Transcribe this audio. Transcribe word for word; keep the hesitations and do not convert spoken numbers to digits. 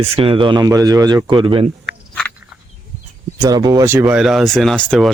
স্ক্রিনে দেওয়া নাম্বারে যোগাযোগ করবেন। যারা প্রবাসী বাইরে আছেন, আসতে পারছেন।